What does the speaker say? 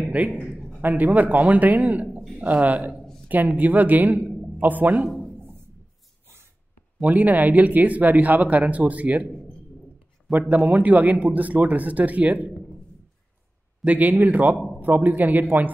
Right? And remember, common drain can give a gain of 1 only in an ideal case where you have a current source here. But the moment you again put this load resistor here, the gain will drop. Probably you can get 0.5.